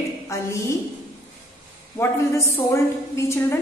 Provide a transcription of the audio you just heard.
Ali, what will this sold be, children?